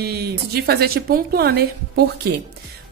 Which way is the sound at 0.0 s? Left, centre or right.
Right.